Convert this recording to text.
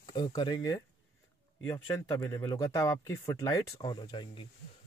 करेंगे ये ऑप्शन तब इनेबल होगा, तब आपकी फुटलाइट्स ऑन हो जाएंगी।